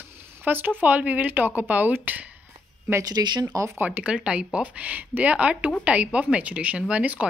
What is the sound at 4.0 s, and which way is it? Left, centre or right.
Speech, centre.